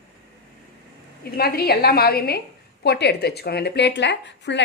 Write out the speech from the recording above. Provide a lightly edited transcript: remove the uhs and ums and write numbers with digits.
இது மாதிரி எல்லா மாவையுமே போட்டு எடுத்து வச்சுக்கோங்க. இந்த பிளேட்டில் ஃபுல்லாக.